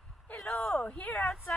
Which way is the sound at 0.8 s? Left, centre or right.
Centre.